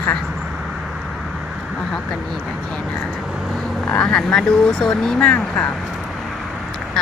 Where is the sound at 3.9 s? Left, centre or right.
Centre.